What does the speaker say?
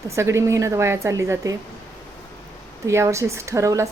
तर सगळी मेहनत वाया चालली जाते. तर यावर्षी ठरवला.